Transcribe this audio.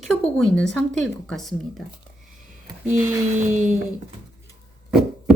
지켜보고 있는 상태일 것 같습니다. 이